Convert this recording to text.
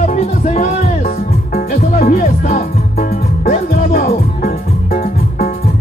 Señores, esta es la fiesta del graduado.